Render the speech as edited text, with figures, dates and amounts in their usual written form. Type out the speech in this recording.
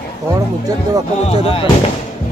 ᱦᱚᱲ ᱢᱩᱪᱟᱹᱫ ᱜᱮ ᱵᱟᱠᱚ ᱢᱩᱪᱟᱹᱫᱚᱜ ᱠᱟᱱᱟ᱾